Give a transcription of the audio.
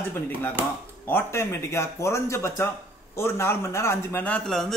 பண்ணிட்டீங்களாக்கும் ஆட்டோமேட்டிக்காக குறைஞ்சபட்சம் ஒரு 4 மணி நேரம் 5 மணி நேரத்தில் வந்து.